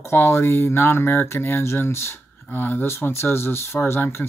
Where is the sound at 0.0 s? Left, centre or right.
Left.